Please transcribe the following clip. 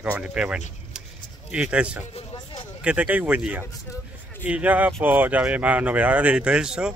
Pero bueno. Y todo eso. Que te caiga buen día. Y ya, pues ya ve más novedades y todo eso.